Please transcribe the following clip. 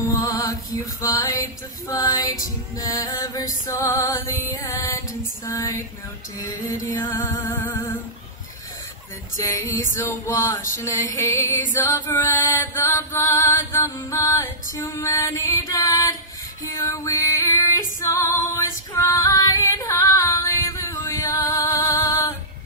Walk, you fight the fight, you never saw the end in sight, now did ya? The day's awash in a haze of red, the blood, the mud, too many dead. Your weary soul is crying hallelujah.